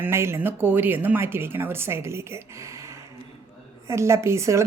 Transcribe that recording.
എണ്ണയിൽ നിന്ന് കോരിയൊന്ന് മാറ്റി വയ്ക്കണം ഒരു സൈഡിലേക്ക്. എല്ലാ പീസുകളും.